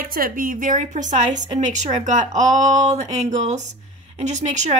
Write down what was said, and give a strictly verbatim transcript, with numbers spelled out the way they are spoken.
I like to be very precise and make sure I've got all the angles and just make sure